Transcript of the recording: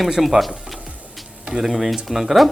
నిమిషం పాటు ఈ విధంగా వేయించుకున్నాం కదా.